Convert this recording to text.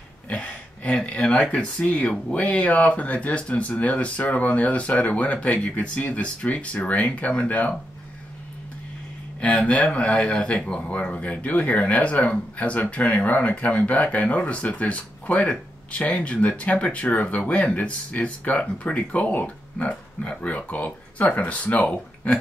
And I could see way off in the distance, and the other sort of on the other side of Winnipeg, you could see the streaks of rain coming down. And then I think, well, what am I going to do here? And as I'm turning around and coming back, I notice that there's quite a change in the temperature of the wind. It's gotten pretty cold. Not real cold. It's not going to snow.